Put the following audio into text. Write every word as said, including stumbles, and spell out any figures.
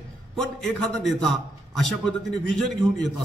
पण एखादा नेता अशा पद्धतीने व्हिजन घेऊन येत.